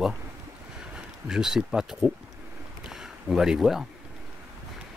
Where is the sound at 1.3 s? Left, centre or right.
Centre.